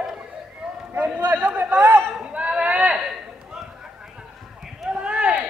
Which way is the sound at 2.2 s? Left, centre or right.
Right.